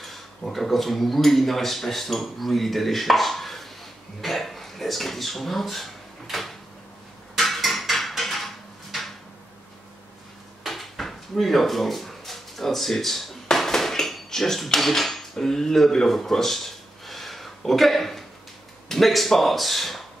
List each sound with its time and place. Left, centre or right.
0.0 s speech: centre
4.2 s a sound: centre
10.6 s drawer open or close: centre
18.9 s speech: centre